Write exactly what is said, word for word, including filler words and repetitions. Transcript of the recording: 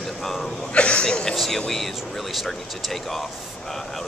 Um, I think F C O E is really starting to take off uh, out.